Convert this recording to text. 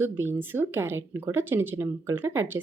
Beans, క్యారెట్ని కూడా చిన్న చిన్న ముక్కలుగా కట్ చేసి.